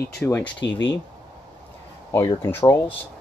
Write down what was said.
2-inch TV, all your controls.